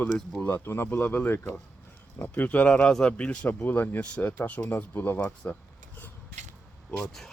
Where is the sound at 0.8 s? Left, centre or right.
Left.